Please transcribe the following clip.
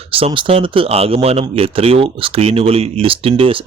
സംസ്ഥാനത്ത് ആകമാനം എത്രയോ സ്ക്രീനുകളിൽ ലിസ്റ്റിന്റെ.